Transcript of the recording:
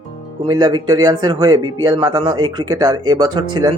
কুমিল্লা ভিক্টোরিয়ান্সের হয়ে বিপিএল মাতানো এই ক্রিকেটার এবছর ছিলেন।